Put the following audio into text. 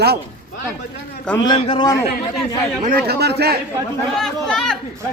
Complain કરવાનું મને ખબર છે.